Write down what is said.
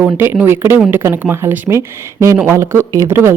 ఉంటే నువ్వు ఇక్కడే ఉండు కనక మహాలక్ష్మి, నేను వాళ్ళకు ఎదురు.